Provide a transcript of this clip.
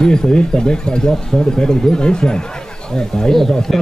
Ele também que faz locução do Pega do Boi, não é isso, João? É. Aí nós.